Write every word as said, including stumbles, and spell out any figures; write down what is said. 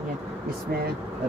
है। इसमें।